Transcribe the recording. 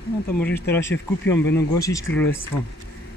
No to może już teraz się wkupią, będą głosić królestwo.